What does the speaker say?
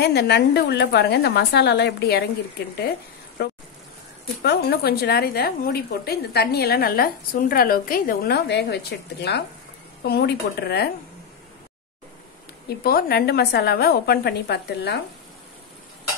இந்த நண்டு உள்ள பாருங்க, இந்த மசாலாலாம் எப்படி இறங்கி இருக்குன்ட்டு. இப்போ இன்னும் கொஞ்ச நேரம் இதை மூடி போட்டு இந்த தண்ணியெல்லாம் நல்லா சுண்டுற அளவுக்கு இதை இன்னும் வேக வச்சு எடுத்துக்கலாம். இப்போ மூடி போட்டுறேன். இப்போ நண்டு மசாலாவை ஓப்பன் பண்ணி பார்த்துடலாம்.